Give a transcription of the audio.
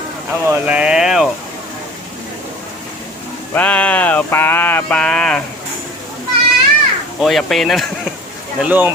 เอาหมดแล้ว ว้าวปลาปลา โอ้ยอย่าปีนนะ เดี๋ยวล่วง